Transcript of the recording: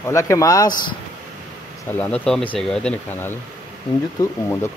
Hola, ¿qué más? Saludando a todos mis seguidores de mi canal en YouTube, Un Mundo.